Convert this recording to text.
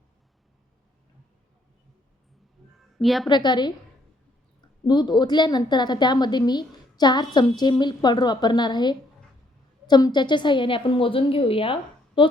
या प्रकारे दूध ओतल्यानंतर आता त्यामध्ये मी 4 चमचे मिल्क पावडर वापरणार आहे. चमच्याच्या साहाय्याने आपण मोजून घेऊया. तो.